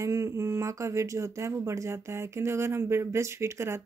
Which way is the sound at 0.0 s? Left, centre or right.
Right.